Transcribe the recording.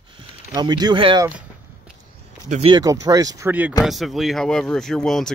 We do have the vehicle priced pretty aggressively. However, if you're willing to